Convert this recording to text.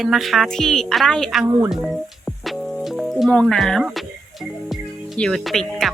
นะคะที่ไร่องุ่น อุโมงค์น้ำ อยู่ติดกับ